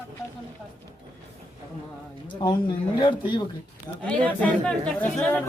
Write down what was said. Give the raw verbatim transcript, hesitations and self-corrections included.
ಅವ್ನ ಇಮಿಡಿಯೇಟ್ ತೆಗಿಬೇಕ್ರಿ. ಐವತ್ತು ಸಾವಿರ ರೂಪಾಯಿ ಖರ್ಚಿಗಿಲ್ಲ.